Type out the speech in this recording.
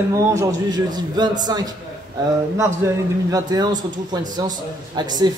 Aujourd'hui, jeudi 25 mars de l'année 2021, on se retrouve pour une séance axée.